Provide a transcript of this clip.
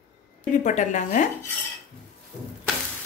திருப்பி போட்டுடலாங்க.